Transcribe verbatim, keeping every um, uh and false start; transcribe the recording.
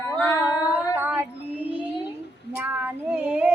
काढली ज्ञाने.